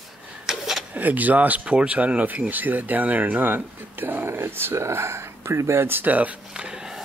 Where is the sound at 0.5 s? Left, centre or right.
Centre.